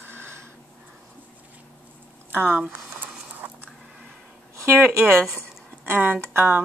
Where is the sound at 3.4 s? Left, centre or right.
Right.